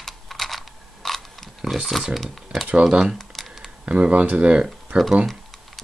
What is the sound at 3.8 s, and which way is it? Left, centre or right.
Speech, right.